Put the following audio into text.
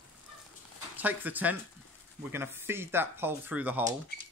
Take the tent, we're going to feed that pole through the hole.